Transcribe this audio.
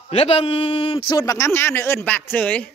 แล้วเบิ่งสูทบักงามๆ เนี่ยเอิ้นบักเสย